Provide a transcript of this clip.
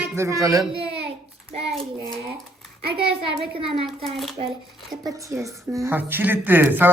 Bir kalem. Anahtarlık böyle. Arkadaşlar bakın, anahtarlık böyle kapatıyorsunuz. Ha, kilitli. Sen.